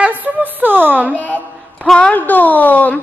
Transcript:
Su musun? Evet. Pardon.